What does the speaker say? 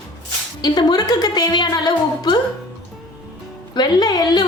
இந்த முறுக்குக்கு தேவையான அளவு உப்பு, வெள்ளை எள்ளு.